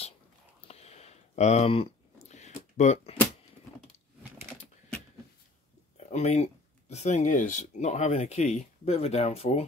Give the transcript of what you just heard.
But I mean, the thing is, not having a key, a bit of a downfall.